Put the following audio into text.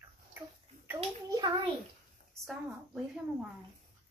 Go behind. Stop. Leave him alone.